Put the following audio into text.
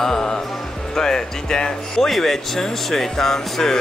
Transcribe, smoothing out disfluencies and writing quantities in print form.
对，今天我以为春水堂是。